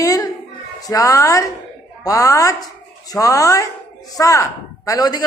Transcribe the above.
3, 4, 5, 6, 7। তাহলে ওইদিকে।